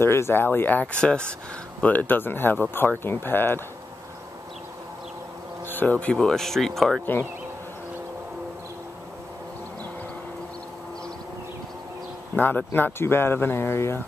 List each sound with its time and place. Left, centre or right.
0.0 s speech: left
0.9 s speech: centre
1.8 s speech: left
5.7 s speech: left
6.1 s speech: centre
12.4 s speech: left